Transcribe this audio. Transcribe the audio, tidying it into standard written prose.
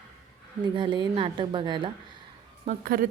निघाले नाटक बघायला. मग खरे.